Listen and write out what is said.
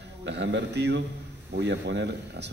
Las han vertido, voy a poner a su